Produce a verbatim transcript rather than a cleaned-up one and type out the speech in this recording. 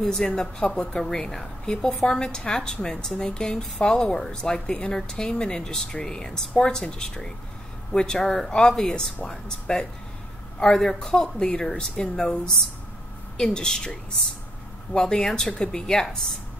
Who's in the public arena. People form attachments and they gain followers, like the entertainment industry and sports industry, which are obvious ones. But are there cult leaders in those industries? Well, the answer could be yes.